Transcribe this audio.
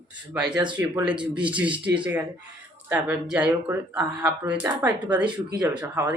By chance শুয়ে পড়লে বৃষ্টি বৃষ্টি এসে গেলে। তারপর যাই হোক করে হাফ রয়েছে, আবার একটু বাদেই শুকিয়ে যাবে সব হাওয়া।